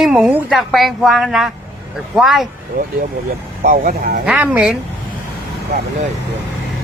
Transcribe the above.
นี่บ่ฮู้จักแปรงฟันนะ ไอ้ควาย เออ เดี๋ยวผมจะเป่าคาถา ห้ามเหม็น ว่าไปเลย เดี๋ยว